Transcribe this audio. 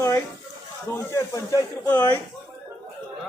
245 रुपये.